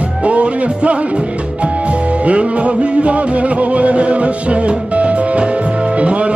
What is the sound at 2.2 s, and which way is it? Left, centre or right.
Music, right.